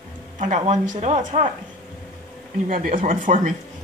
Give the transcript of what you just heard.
I got one, you said, oh, it's hot. And you grabbed the other one for me.